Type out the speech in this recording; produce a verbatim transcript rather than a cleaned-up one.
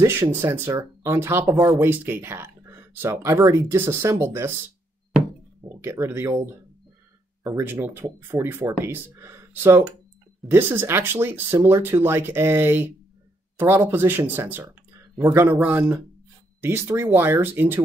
Position sensor on top of our wastegate hat. So I've already disassembled this. We'll get rid of the old original forty-four piece. So this is actually similar to like a throttle position sensor. We're gonna run these three wires into